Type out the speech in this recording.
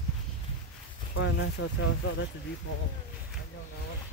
What a nice hotel. Oh, that's a deep hole. I don't know.